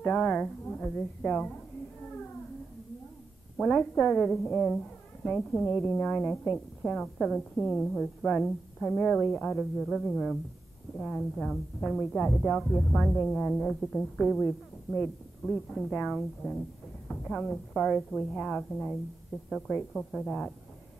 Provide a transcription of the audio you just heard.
Star of this show. When I started in 1989, I think Channel 17 was run primarily out of your living room. And then we got Adelphia funding, and as you can see, we've made leaps and bounds and come as far as we have, and I'm just so grateful for that.